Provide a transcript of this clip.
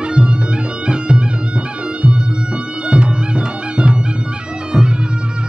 (no speech)